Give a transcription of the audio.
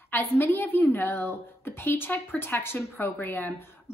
As many of you know, the Paycheck Protection Program